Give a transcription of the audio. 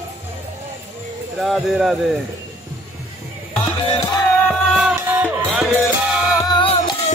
Radhe Radhe.